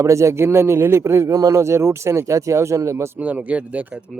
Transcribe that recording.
આપણે જે ગિરનારની લીલી પરિક્રમાનો જે રૂટ છે ને ત્યાંથી આવશો એટલે મસ્ત મજાનો ગેટ દેખાય તમને.